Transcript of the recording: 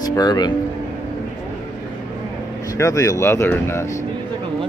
Suburban. It's got the leather in this.